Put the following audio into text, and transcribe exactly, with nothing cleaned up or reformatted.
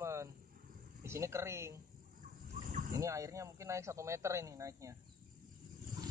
Di sini kering. Ini airnya mungkin naik satu meter ini naiknya.